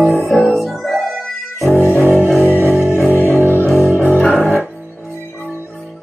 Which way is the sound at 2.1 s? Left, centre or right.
Left.